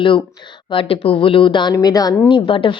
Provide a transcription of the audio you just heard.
వాటి పువ్వులు, దాని మీద అన్ని బటర్.